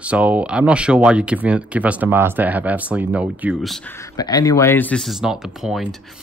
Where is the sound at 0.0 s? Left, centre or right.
Centre.